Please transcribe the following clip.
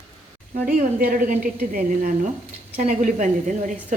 ನೋಡಿ, 1-2 ಗಂಟೆ ಇಟ್ಟಿದ್ದೇನೆ ನಾನು. ಚೆನ್ನಾಗಿ ಹುಳಿ ಬಂದಿದೆ ನೋಡಿ.